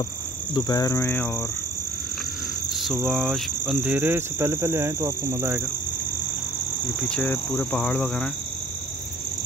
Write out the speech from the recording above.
दोपहर में और सुबह अंधेरे से पहले पहले आए तो आपको मज़ा आएगा। ये पीछे पूरे पहाड़ वगैरह हैं।